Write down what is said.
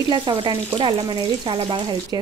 Weight loss అవ్వడానికి కూడా అల్లం అనేది చాలా బాగా హెల్ప్ చేస్తుంది.